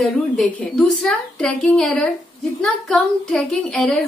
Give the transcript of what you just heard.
जरूर देखें। दूसरा, ट्रैकिंग एरर। जितना कम ट्रैकिंग एरर।